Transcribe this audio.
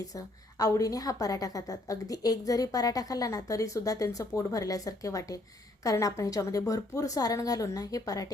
आवडीने हा पराठा खातात. अगदी एक जरी पराठा खाल्ला ना तरीसुद्धा त्यांचं पोट भरल्यासारखे वाटेल, कारण आपण ह्याच्यामध्ये भरपूर सारण घालून ना हे पराठे.